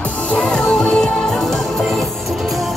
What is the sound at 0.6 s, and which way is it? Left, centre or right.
Music, centre.